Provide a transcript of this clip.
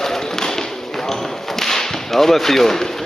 Wel met Fion.